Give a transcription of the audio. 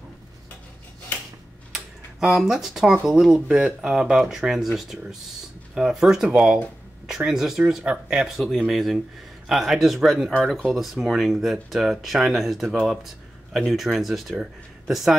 Let's talk a little bit about transistors. First of all, transistors are absolutely amazing. I just read an article this morning that China has developed a new transistor. The size